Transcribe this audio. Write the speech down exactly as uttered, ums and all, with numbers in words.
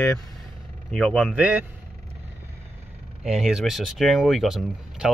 You got one there, and here's the rest of the steering wheel. You got some